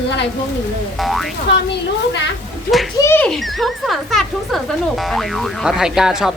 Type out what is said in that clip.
อะไรพวกนี้เลย พอมีลูกนะ ทุกที่ทุกสวนสัตว์ทุกสวนสนุกอะไรอย่างนี้ เพราะไทก้าชอบ